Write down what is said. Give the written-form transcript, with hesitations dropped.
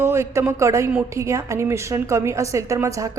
एक तर मग कढई मोठी घ्या आणि मिश्रण कमी असेल तर मग झाकण.